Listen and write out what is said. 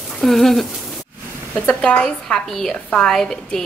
What's up, guys? Happy 5 day.